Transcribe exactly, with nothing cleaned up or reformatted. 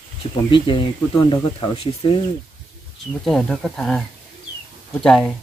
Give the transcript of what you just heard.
Chỉ bổn biết vậy cô tôi đâu có thảo sư sư. Chỉ muốn chơi đâu có thả. Cô chạy.